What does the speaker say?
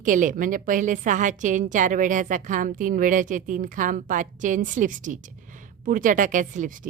केले. म्हणजे पहिले 6 चेन, 4 वेढ्याचा खांब, 3 वेढ्याचे 3 खांब, 5 chain, slip stitch, पुढच्या टाक्यात स्लिप स्टिच.